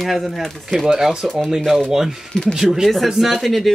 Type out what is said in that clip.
Hasn't had this. Okay, well, I also only know one Jewish person. This has nothing to do.